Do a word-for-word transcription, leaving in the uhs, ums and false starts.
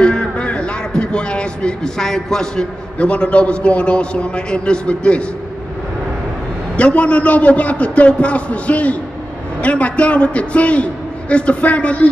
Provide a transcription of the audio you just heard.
A lot of people ask me the same question. They want to know what's going on, so I'm going to end this with this. They want to know about the Dope House regime. Am I down with the team? It's the family.